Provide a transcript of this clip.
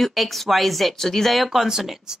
X, Y, Z. So these are your consonants.